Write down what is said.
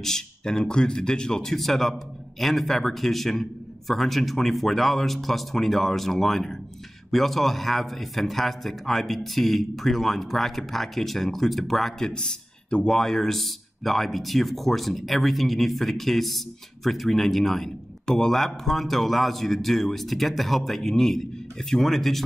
That includes the digital tooth setup and the fabrication for $124 plus $20 an aligner. We also have a fantastic IBT prealigned bracket package that includes the brackets, the wires, the IBT, of course, and everything you need for the case for $399. But what Lab Pronto allows you to do is to get the help that you need. If you want to digitally